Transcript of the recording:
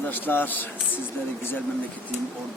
Arkadaşlar, sizlere güzel memleketim Ordu.